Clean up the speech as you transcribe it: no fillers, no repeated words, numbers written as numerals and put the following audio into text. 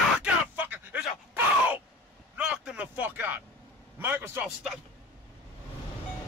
Knockout fucking, it's a boom! Knocked him the fuck out. Microsoft stuff.